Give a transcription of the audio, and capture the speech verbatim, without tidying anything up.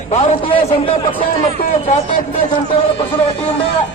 ಭಾರತೀಯ ಜನತಾ ಪಕ್ಷ ಮತ್ತು ಜಾತ್ಯತೀತ ಜನತಾ ಪಕ್ಷದ ವತಿಯಿಂದ.